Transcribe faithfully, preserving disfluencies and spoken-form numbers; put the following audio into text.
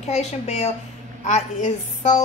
Notification bell. I is so.